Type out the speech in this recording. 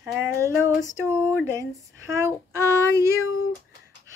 Hello students, how are you?